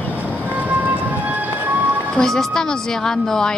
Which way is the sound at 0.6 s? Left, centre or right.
Right.